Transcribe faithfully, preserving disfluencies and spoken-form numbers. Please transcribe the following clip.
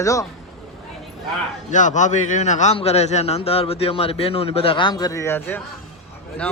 જો જા ભાભી કઈના કામ કરે છે અને અંદર બધી અમારી બહેનો ને બધા કામ કરી રહ્યા છે.